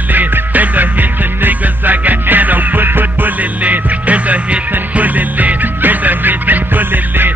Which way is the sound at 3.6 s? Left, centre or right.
Right.